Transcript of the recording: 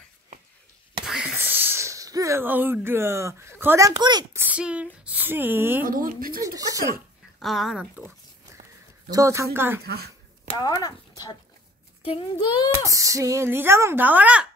거대한 꼬리! 싱, 싱. 아, 너무 패턴이 똑같잖아. 아, 하나 또. 저 잠깐. 나와라. 자, 댕구. 싱, 리자몽 나와라!